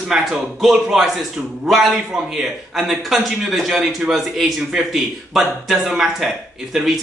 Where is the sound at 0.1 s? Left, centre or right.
Centre.